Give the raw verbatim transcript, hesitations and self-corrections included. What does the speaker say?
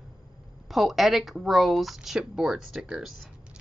Poetic Rose chipboard stickers.